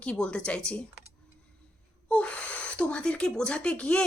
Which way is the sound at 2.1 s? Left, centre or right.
Left.